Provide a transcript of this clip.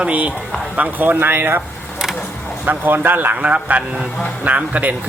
มีบังโคลนในนะครับ บังโคลนด้านหลังนะครับ กันน้ำกระเด็นขึ้น